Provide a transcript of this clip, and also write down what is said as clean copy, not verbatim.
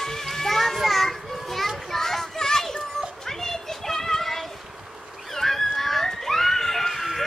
Dobra, jaka?